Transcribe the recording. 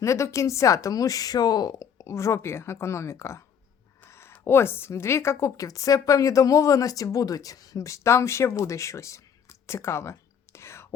Не до кінця, тому що в жопі економіка. Ось, двійка кубків. Це певні домовленості будуть. Там ще буде щось цікаве.